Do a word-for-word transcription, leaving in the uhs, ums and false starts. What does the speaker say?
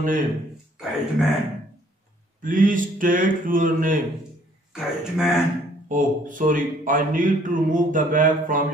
Name? Cageman. Please state your name. Cageman. Oh, sorry. I need to remove the bag from.